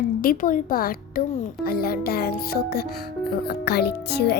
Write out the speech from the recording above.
അടിപൊളി പാട്ടും അല്ല ഡാൻസൊക്കെ കളിച്ച്.